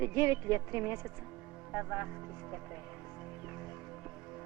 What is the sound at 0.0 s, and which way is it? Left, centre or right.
Speech, right.